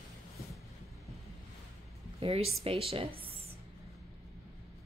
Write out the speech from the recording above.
Very spacious.